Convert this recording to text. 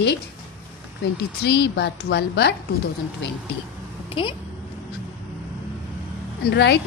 Date 23/12/2020. Okay, and write.